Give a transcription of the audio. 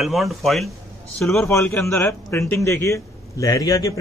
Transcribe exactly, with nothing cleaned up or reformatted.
Almond foil, silver foil के अंदर है। प्रिंटिंग देखिए, लहरिया के।